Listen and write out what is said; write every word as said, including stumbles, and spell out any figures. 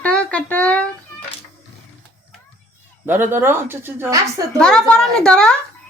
কাটো। ধরো ধরো, আচ্ছা, আচ্ছা, ধরো। ধরো পরানি ধরো।